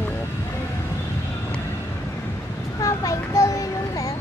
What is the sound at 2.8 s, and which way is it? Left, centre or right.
Child singing, left.